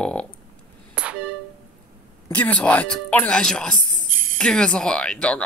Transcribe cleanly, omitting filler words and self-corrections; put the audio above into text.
ギブスホワイト、お願いします。ギブスホワイト。